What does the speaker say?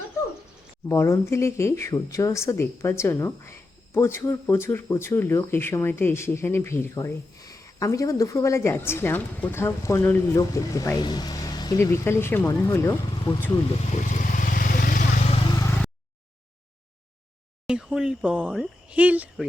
বরন্তী লেকে সূর্য অস্ত দেখবার জন্য প্রচুর প্রচুর প্রচুর লোক এ সময়টা এসে এখানে ভিড় করে। আমি যখন দুপুরবেলা যাচ্ছিলাম কোথাও কোনো লোক দেখতে পাইনি, কিন্তু বিকালে এসে মনে হলো প্রচুর লোক, প্রচুর। মেহুলবন হিল।